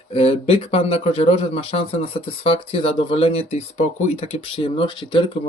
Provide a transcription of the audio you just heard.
Byk panna koziorożec ma szansę na satysfakcję, zadowolenie, tej spokój i takie przyjemności tylko i